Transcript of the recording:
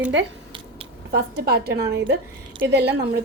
ഇതിന്റെ first pattern ആണ് ഇത്. ഇതെല്ലാം നമ്മൾ.